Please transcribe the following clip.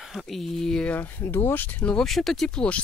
и дождь. Ну, в общем-то, тепло.